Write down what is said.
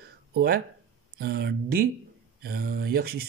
वा D x.